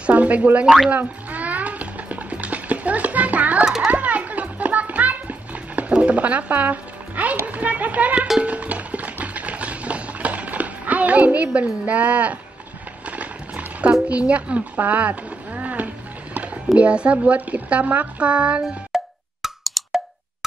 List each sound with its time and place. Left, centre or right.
0.0 s boing: right
0.8 s a sound: right
3.8 s music: right
7.4 s speech: right
8.4 s a sound: right
13.0 s horse: right
14.0 s speech: right
16.7 s a woman's voice: right
18.9 s wood block: centre
19.4 s plop: centre